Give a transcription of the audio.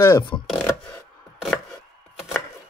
Telefonu.